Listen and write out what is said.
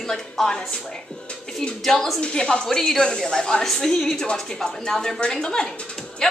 Like, honestly. If you don't listen to K-pop, what are you doing with your life? Honestly, you need to watch K-pop, and now they're burning the money. Yep.